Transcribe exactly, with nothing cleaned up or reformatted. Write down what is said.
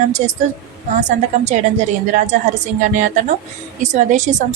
చేస్తూ సంతకం చేయడం జరిగింది. రాజా హరిసింగ్ అనే అతను ఈ స్వదేశీ సంస్థ.